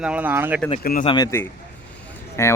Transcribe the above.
നമ്മൾ നാണം കെട്ടി നിൽക്കുന്ന സമയത്ത്.